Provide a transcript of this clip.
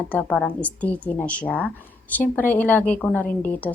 At parang sticky na siya. Siyempre, ilagay ko na rin dito.